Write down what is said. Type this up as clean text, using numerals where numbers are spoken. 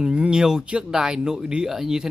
Nhiều chiếc đài nội địa như thế.